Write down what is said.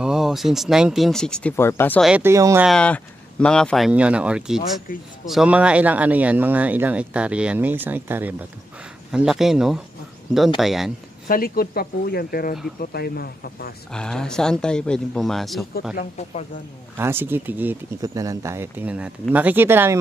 Oh, since 1964 pa. So, ito yung mga farm nyo ng orchids. Orchids po. So, mga ilang ano yan, mga ilang ektarya yan. May isang ektarya ba to? Ang laki, no? Doon pa yan? Sa likod pa po yan, pero di po tayo makakapasok. Ah, saan tayo pwedeng pumasok? Ikot lang po pag ano. Ah, sige, sige. Ikot na lang tayo. Tingnan natin. Makikita namin.